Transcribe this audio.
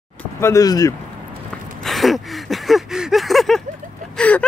Подожди.